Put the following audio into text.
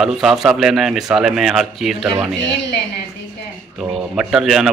आलू साफ साफ लेना है, मसाले में हर चीज़ डलवानी है। लेना है, ठीक है। तो मटर जो है ना।